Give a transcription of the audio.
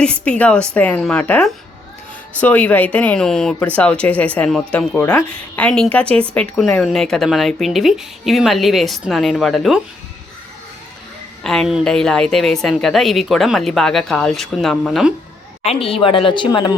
క్రిస్పీగా వస్తాయి అన్నమాట. సో ఇవైతే నేను ఇప్పుడు సర్వ్ చేసేసాను మొత్తం కూడా. అండ్ ఇంకా చేసి పెట్టుకున్నవి ఉన్నాయి కదా మన పిండివి, ఇవి మళ్ళీ వేస్తున్నాను నేను వడలు. అండ్ ఇలా అయితే వేసాను కదా, ఇవి కూడా మళ్ళీ బాగా కాల్చుకుందాం మనం. అండ్ ఈ వడలు వచ్చి మనం